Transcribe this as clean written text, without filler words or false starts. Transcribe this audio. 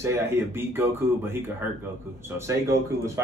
Say that he'll beat Goku, but he could hurt Goku. So say Goku was fighting.